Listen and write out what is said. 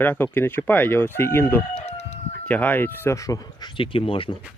Кряковки не чіпають, а оці індо тягають все, що тільки можна.